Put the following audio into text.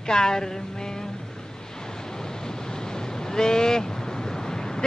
Carmen. De.